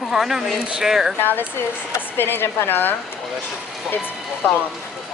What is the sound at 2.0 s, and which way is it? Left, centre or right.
Speech, left.